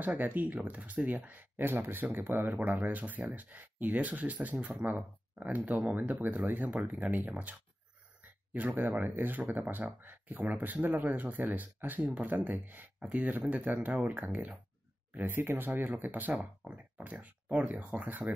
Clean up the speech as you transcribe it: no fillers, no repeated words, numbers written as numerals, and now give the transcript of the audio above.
Pasa que a ti lo que te fastidia es la presión que pueda haber por las redes sociales. Y de eso sí estás informado en todo momento porque te lo dicen por el pinganillo, macho. Y es lo que te ha pasado. Que como la presión de las redes sociales ha sido importante, a ti de repente te ha entrado el canguelo. Pero decir que no sabías lo que pasaba, hombre, por Dios, Jorge Javier.